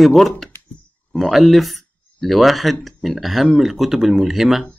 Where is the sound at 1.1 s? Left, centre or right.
Centre.